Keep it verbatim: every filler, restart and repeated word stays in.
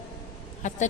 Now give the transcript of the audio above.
At the